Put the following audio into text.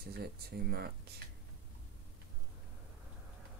Is it too much?